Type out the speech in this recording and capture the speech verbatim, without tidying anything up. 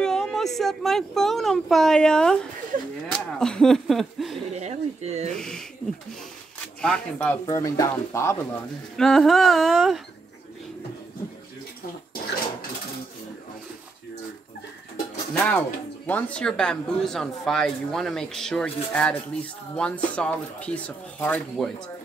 You almost set my phone on fire. Yeah. Yeah, we did. Talking about burning down Babylon. Uh-huh. Now, once your bamboo's on fire, you want to make sure you add at least one solid piece of hardwood.